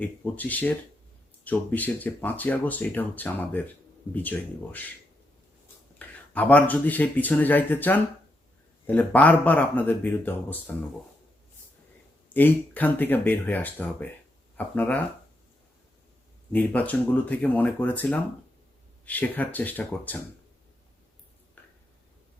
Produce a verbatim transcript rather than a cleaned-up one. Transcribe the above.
এই পঁচিশের চব্বিশের যে পাঁচই আগস্ট, এটা হচ্ছে আমাদের বিজয় দিবস। আবার যদি সেই পিছনে যাইতে চান, তাহলে বারবার আপনাদের বিরুদ্ধে অবস্থান নেব। এইখান থেকে বের হয়ে আসতে হবে। আপনারা নির্বাচনগুলো থেকে মনে করেছিলাম শেখার চেষ্টা করছেন।